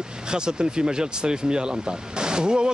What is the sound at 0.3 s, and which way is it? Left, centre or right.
Speech, right.